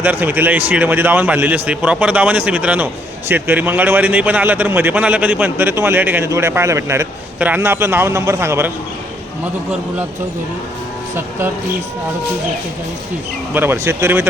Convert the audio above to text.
बाजार समितीला शेडमध्ये दावण बांधलेली असते, प्रॉपर दावण असते मित्रांनो. शेतकरी मंगळवारी नाही पण आला तर मध्ये पण आला कधी पण, तरी तुम्हाला या ठिकाणी जोड्या पाहायला भेटणार आहेत. तर अण्णा, आपलं नाव, नंबर सांगा बरं. मधुकर गुलाब चौधरी, 7030384130. बरोबर. शेतकरी मित्र.